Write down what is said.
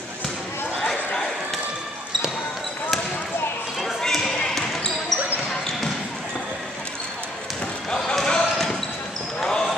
Go, go, go.